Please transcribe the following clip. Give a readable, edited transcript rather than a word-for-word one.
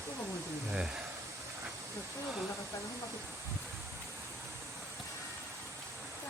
또 가보면 예. 쭉 올라갔다가 한 바퀴.